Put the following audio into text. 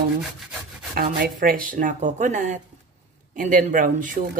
May fresh na coconut, and then brown sugar.